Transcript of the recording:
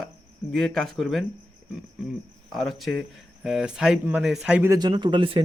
দিয়ে কাজ করবেন। আর হচ্ছে মানে সাইবিলের জন্য টোটালি।